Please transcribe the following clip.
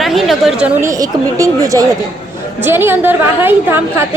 વારાહી નગરજનોની એક મિટિંગ યોજાઈ હતી, જેની અંદર વારાહી ધામ ખાતે.